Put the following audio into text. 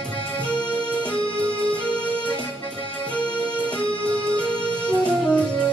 (no speech)